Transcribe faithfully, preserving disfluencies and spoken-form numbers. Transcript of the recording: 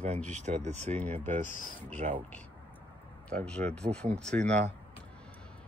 Dziś tradycyjnie bez grzałki. Także dwufunkcyjna.